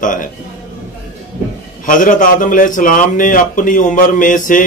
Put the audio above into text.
है। हजरत आदम अलैहिस्सलाम ने अपनी उम्र में से